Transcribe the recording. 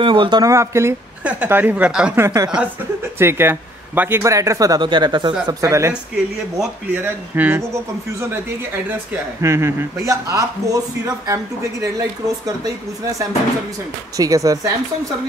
मैं बोलता हूँ ना, मैं आपके लिए तारीफ करता हूँ। ठीक है, बाकी एक बार एड्रेस बता दो क्या रहता है सबसे पहले। एड्रेस के लिए बहुत क्लियर है, लोगों को कंफ्यूजन रहती है कि एड्रेस क्या है। भैया आपको सिर्फ M2K की red light cross करते ही पूछना है Samsung service centre. ठीक है sir. Samsung service.